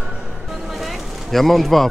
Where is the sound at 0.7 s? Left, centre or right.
Centre.